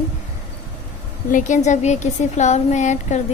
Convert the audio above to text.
लेकिन जब ये किसी फ्लावर में ऐड कर दी।